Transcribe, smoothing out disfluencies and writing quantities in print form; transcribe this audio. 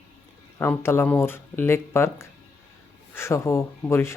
আমতলা মোড় lake park সহ বরিশাল।